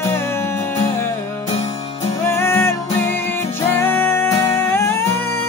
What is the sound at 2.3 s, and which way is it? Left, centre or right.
Music, centre.